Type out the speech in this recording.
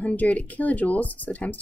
100 kilojoules, so times